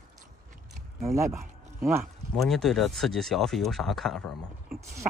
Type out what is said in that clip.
那来吧，中了。么，你对这刺激消费有啥看法吗？啥？